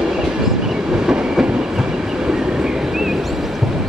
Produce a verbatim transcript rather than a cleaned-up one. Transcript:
(no speech)